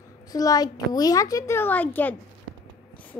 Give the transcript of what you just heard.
So like we had to do like get.